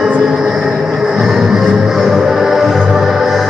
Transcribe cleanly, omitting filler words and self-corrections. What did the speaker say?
(no speech)